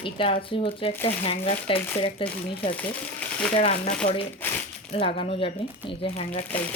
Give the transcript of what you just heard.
এটা আছে হচ্ছে একটা হ্যাঙ্গার টাইপের একটা জিনিস আছে, যেটা রান্নাঘরে লাগানো যাবে। এই যে হ্যাঙ্গার টাইপের।